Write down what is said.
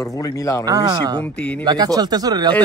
Voli Milano e unisci i puntini, la caccia al tesoro in realtà.